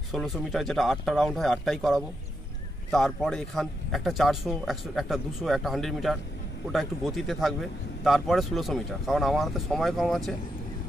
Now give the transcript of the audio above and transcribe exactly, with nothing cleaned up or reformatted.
ষোলোশো মিটার যেটা আটটা রাউন্ড হয় আটটাই করাবো। তারপরে এখান একটা চারশো, একশো, একটা দুশো, একটা হান্ড্রেড মিটার, ওটা একটু গতিতে থাকবে। তারপরে ষোলোশো মিটার, কারণ আমার হাতে সময় কম আছে।